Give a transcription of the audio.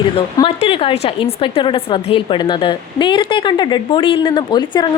മറ്റൊരു കാഴ്ച ഇൻസ്പെക്ടറുടെ ശ്രദ്ധയിൽപ്പെടുന്നത്. നേരത്തെ കണ്ട ഡെഡ് ബോഡിയിൽ നിന്നും ഒലിച്ചിറങ്ങുന്ന